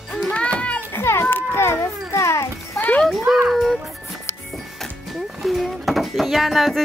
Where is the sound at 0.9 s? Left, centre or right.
Left.